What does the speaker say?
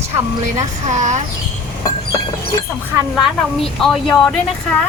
ฉ่ำเลยนะคะ ที่สำคัญร้านเรามีอย. ด้วยนะคะ